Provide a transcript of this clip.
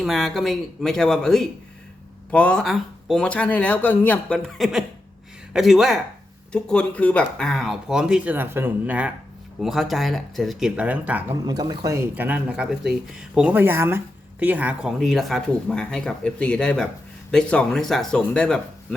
มาก็ไม่ใช่ว่าเฮ้ย พออ่ะโปรโมชั่นให้แล้วก็เงียบกันไปไหม แต่ถือว่าทุกคนคือแบบอ้าวพร้อมที่จะสนับสนุนนะฮะผมเข้าใจแหละเศรษฐกิจอะไรต่างๆก็มันก็ไม่ค่อยจะนั่นนะครับ FC ผมก็พยายามนะที่จะหาของดีราคาถูกมาให้กับ FC ได้แบบได้ส่องได้สะสมได้แบบ